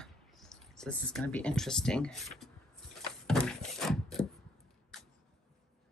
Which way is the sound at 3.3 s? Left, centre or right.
Centre.